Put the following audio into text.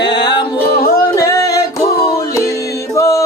কেমনে খুলিব?